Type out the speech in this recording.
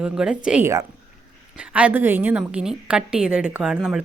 കൂടെ ചെയ്യുക. അത് കഴിഞ്ഞ് നമുക്കിനി കട്ട് ചെയ്തെടുക്കുകയാണ് നമ്മൾ.